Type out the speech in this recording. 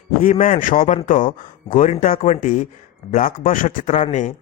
He man శోభన్తో గోరింటాకు వంటి block buster చిత్రాన్ని.